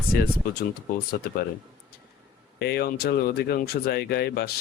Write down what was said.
Celsius পর্যন্ত পৌঁছাতে পারে। এই অঞ্চলের অধিকাংশ জায়গায় বার্ষিক।